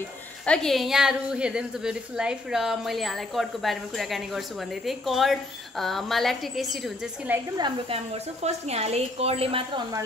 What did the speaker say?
Okay, यहाँहरू हेर्दै हुनुहुन्छ ब्युटिफुल लाइफ र मैले यहाँलाई कर्डको बारेमा कुराकानी गर्छु भन्दै थिएँ। कर्डमा ल्याक्टिक एसिड हुन्छ, स्किनलाई एकदम राम्रो काम गर्छ। फर्स्ट यहाँले कर्डले मात्र अनुहार।